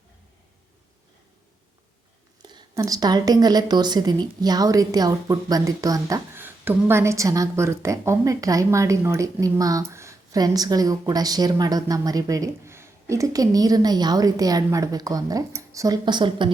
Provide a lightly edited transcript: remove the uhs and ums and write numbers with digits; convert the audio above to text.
ನಾನು ಸ್ಟಾರ್ಟಿಂಗಲ್ಲೇ ತೋರಿಸಿದ್ದೀನಿ ಯಾವ ರೀತಿ ಔಟ್ಪುಟ್ ಬಂದಿತ್ತು ಅಂತ. ತುಂಬಾ ಚೆನ್ನಾಗಿ ಬರುತ್ತೆ. ಒಮ್ಮೆ ಟ್ರೈ ಮಾಡಿ ನೋಡಿ, ನಿಮ್ಮ ಫ್ರೆಂಡ್ಸ್ಗಳಿಗೂ ಕೂಡ ಶೇರ್ ಮಾಡೋದನ್ನ ಮರಿಬೇಡಿ. ಇದಕ್ಕೆ ನೀರನ್ನು ಯಾವ ರೀತಿ ಆ್ಯಡ್ ಮಾಡಬೇಕು ಅಂದರೆ ಸ್ವಲ್ಪ ಸ್ವಲ್ಪ.